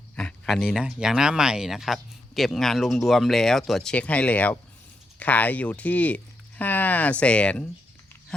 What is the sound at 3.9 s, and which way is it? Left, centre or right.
Speech, left.